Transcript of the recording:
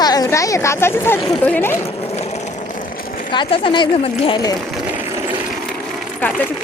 नाही, काचाचेच आहेत फोटो हे. नाही, काचाचा नाही जमत घ्यायला. काचाचे.